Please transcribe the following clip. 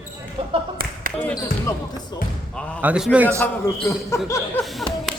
존나 못했어. 아, 근데 신명이.